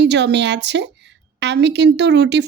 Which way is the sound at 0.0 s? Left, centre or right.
Right.